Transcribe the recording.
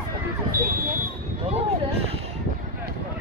No.